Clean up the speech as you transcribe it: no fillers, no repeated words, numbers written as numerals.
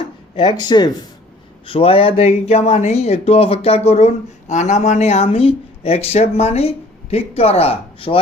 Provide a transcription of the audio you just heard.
একসেফ। সোয়া দেগিকা মানে একটু অপেক্ষা করুন, আনা মানে আমি, একসেপ মানে ঠিক করা।